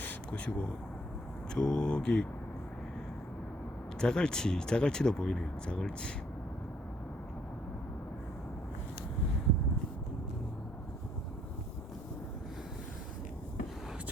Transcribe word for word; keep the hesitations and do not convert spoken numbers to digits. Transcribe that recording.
곳이고, 저기 자갈치, 자갈치도 보이네요. 자갈치.